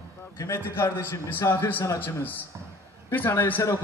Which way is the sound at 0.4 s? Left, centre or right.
Left.